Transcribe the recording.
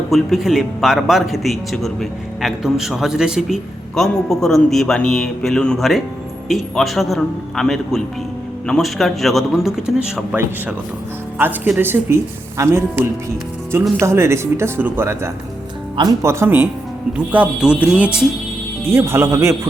কুলফি খেলে বারবার খেতে ইচ্ছে করবে। একদম সহজ রেসিপি, কম উপকরণ দিয়ে বানিয়ে ফেলুন ঘরে এই অসাধারণ আমের কুলফি। নমস্কার, জগৎবন্ধু কিচেনে সবাইকে স্বাগত। আজকের রেসিপি আমের কুলফি। চলুন তাহলে রেসিপিটা শুরু করা যাক। আমি প্রথমে 2 কাপ দুধ নিয়েছি, দিয়ে ভালোভাবে।